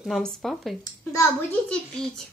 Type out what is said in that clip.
Нам с папой? Да, будете пить.